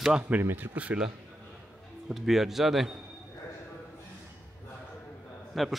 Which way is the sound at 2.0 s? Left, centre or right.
Centre.